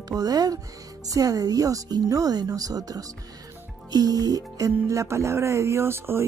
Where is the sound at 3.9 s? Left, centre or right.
Right.